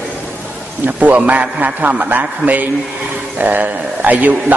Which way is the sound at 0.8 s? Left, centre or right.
Right.